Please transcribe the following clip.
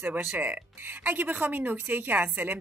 باشه. اگه بخوام این نکته که انسلم.